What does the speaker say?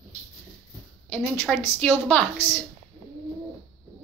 And then tried to steal the box.